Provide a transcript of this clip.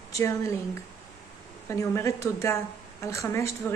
Journaling, ואני אומרת תודה על 5 דברים.